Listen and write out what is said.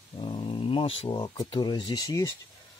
Масло, которое здесь есть,